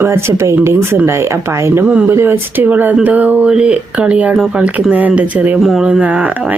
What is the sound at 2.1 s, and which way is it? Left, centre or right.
Speech, right.